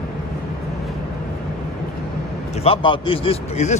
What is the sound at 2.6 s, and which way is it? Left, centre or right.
A man's voice, centre.